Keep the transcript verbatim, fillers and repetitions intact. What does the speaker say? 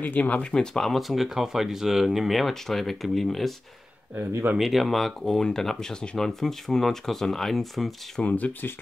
Gegeben, habe ich mir jetzt bei Amazon gekauft, weil diese Mehrwertsteuer weggeblieben ist, äh, wie bei Mediamarkt, und dann hat mich das nicht neunundfünfzig fünfundneunzig gekostet, sondern einundfünfzig fünfundsiebzig.